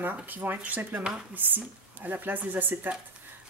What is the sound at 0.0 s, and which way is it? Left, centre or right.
Speech, right.